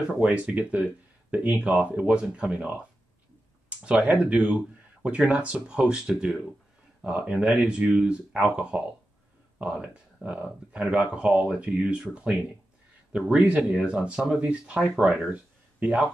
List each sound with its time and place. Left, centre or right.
0.2 s speech: centre